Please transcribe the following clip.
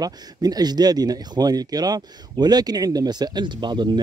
من أجدادنا إخواني الكرام. ولكن عندما سألت بعض الناس.